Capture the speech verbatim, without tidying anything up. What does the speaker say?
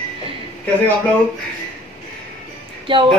कैसे हो आप लोग? क्या हुआ?